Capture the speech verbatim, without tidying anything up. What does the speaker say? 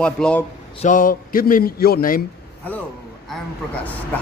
My blog. So give me your name. Hello, I am Prakash.